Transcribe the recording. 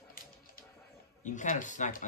You can kind of snipe.